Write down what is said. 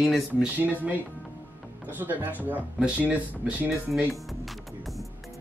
Machinist mate. That's what they naturally are. Machinist mate.